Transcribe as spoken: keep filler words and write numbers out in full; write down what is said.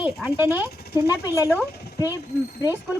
అంటేనే చిన్నపిల్లలు pre pre school.